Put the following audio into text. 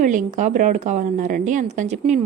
వీళ్ళు ఇంకా బ్రాడ్ కావాలన్నారండి, అందుకని చెప్పి నేను.